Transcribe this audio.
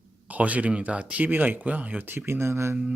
거실입니다. TV가 있고요. 이 TV는 한